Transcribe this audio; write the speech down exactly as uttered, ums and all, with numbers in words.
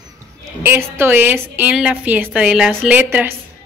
Esto es en la Fiesta de las Letras.